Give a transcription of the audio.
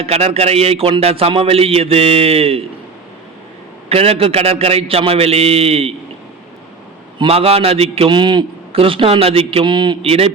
கடற்கரையை கொண்ட சமவெளி எது? கிழக்கு கடற்கரை சமவெளி. மகாநதிக்கும் கிருஷ்ணா நதிக்கும்.